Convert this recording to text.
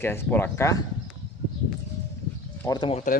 Que es por acá. Ahorita vamos a traer.